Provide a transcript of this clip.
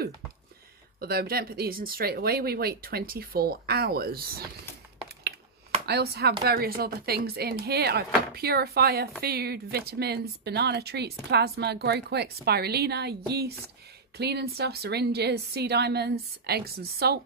Although we don't put these in straight away, we wait 24 hours. I also have various other things in here. I've got purifier, food, vitamins, banana treats, plasma, Grow Quick, spirulina, yeast, cleaning stuff, syringes, sea diamonds, eggs and salt.